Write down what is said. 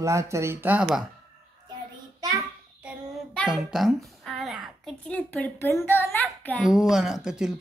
Cerita apa? Cerita tentang anak kecil berbentuk naga. Oh, anak kecil.